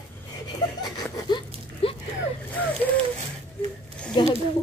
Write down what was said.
Gago.